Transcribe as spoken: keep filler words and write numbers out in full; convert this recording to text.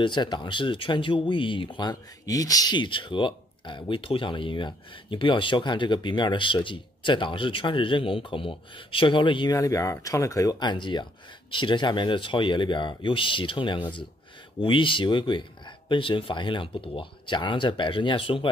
在当时全球唯一一款以汽车哎为头像的银元。你不要小看这个币面的设计，在当时全是人工刻磨。小小的银元里边藏的可有暗记啊！汽车下面这草叶里边有“西城”两个字，物以稀为贵，哎，本身发行量不多，加上这百十年损坏。